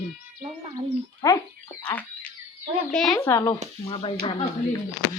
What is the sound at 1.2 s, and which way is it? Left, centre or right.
Speech, centre.